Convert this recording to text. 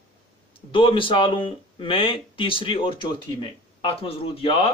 دو مثالوں میں، تیسری اور چوتھی میں۔ اتھ منٛز روٗد یا۔